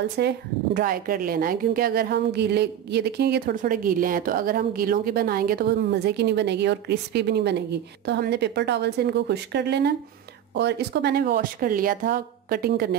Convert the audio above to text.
से ड्राई कर लेना है, क्योंकि अगर हम गीले, ये देखिए ये थोड़े थोड़े गीले हैं, तो अगर हम गीलों की बनाएंगे तो वो मज़े की नहीं बनेगी और क्रिस्पी भी नहीं बनेगी। तो हमने पेपर टॉवल से इनको खुश्क कर लेना है। और इसको मैंने वॉश कर लिया था कटिंग करने।